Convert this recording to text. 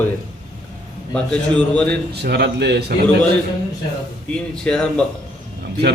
बाकीचे उर्वरित शहरातले उर्वरित तीन शहर.